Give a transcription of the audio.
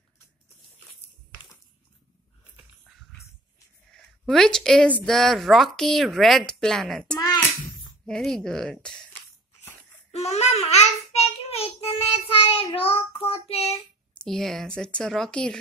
Which is the rocky red planet? Mars. Very good. Mama, Mars पे क्यों इतने सारे rock होते हैं? Yes, it's a rocky.